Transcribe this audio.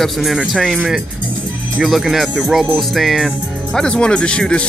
Steps and Entertainment. You're looking at the RoboStand. I just wanted to shoot this